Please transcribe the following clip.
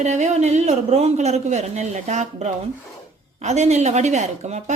ஒரு நல்ல ஒரு ப்ரௌன் கலருக்கு வரும், நல்ல டார்க் ப்ரௌன். அதே நல்ல வடிவாக இருக்கும். அப்போ.